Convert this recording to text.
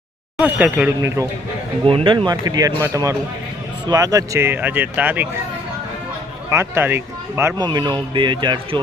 નમસ્કાર ખેડૂત મિત્રો, ગોંડલ માર્કેટ યાર્ડમાં તમારું સ્વાગત છે. આજે તારીખ 5 તારીખ, 12મો મહિનો 2024.